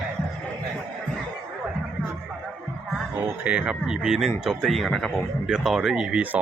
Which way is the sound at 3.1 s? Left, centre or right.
Right.